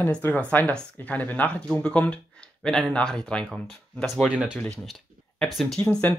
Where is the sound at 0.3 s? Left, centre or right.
Centre.